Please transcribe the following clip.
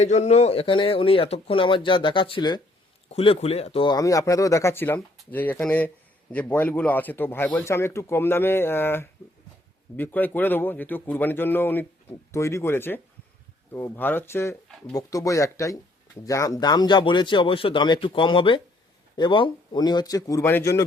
এই জন্য এখানে উনি এতক্ষণ আমার যা দেখাচ্ছিল খুলে খুলে, তো আমি আপনাদেরও দেখাচ্ছিলাম যে এখানে যে বয়েলগুলো আছে। তো ভাই বলছে আমি একটু কম দামে বিক্রয় করে দেবো, যেহেতু কুরবানির জন্য উনি তৈরি করেছে। তো ভাই হচ্ছে বক্তব্য একটাই, যা দাম যা বলেছে অবশ্য দাম একটু কম হবে, এবং উনি হচ্ছে কুরবানির জন্য।